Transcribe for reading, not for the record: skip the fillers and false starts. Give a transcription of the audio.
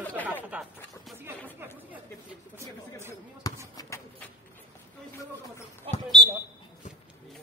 Sa taas.